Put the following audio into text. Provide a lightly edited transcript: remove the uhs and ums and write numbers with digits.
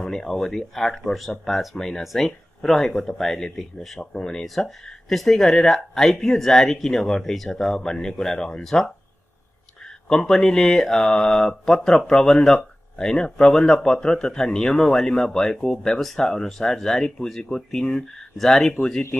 हुने अवधि 8 वर्ष 5 महिना चाहिँ रहेको तपाईले देख्न सक्नुहुनेछ। त्यस्तै गरेर आइपिओ जारी किन गर्दैछ त भन्ने कुरा रहन्छ। कम्पनीले पत्र प्रबन्धक हैन प्रबन्ध पत्र तथा नियमावलीमा भएको व्यवस्था अनुसार जारी पुँजी।